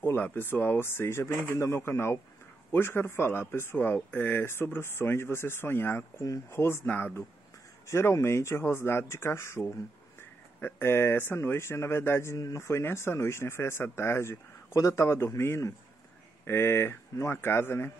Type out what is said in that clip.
Olá pessoal, seja bem-vindo ao meu canal. Hoje quero falar, pessoal, sobre o sonho de você sonhar com rosnado. Geralmente é rosnado de cachorro. Essa noite, né, na verdade não foi nem essa noite, né, foi essa tarde. Quando eu tava dormindo, numa casa, né?